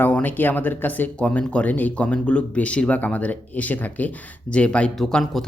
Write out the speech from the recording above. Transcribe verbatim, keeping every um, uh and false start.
অনেকেই আমাদের কাছে কমেন্ট করেন, এই কমেন্টগুলো বেশিরভাগ আমাদের এসে থাকে যে ভাই দোকান কোথায়।